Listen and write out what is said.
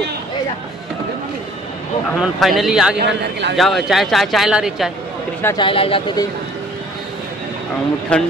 हमन फाइनली आ गए हन। जाओ, चाय, चाय, चाय ला रे, चाय। कृष्णा चाय लाए जाते थे। हम ठंड।